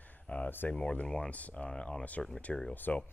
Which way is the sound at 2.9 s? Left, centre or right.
Left.